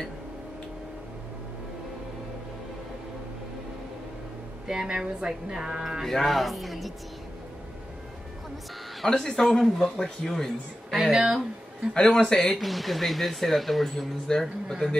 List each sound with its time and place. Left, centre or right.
4.6 s speech: centre
6.0 s speech: centre
9.0 s speech: centre
11.9 s speech: centre
12.5 s speech: centre